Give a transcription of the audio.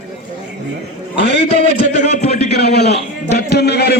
ఐదవ జతగా పోటీకి రావాలా దత్తన్న గారి.